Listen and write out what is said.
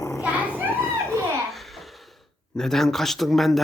Gelsene hadi. Neden kaçtın benden?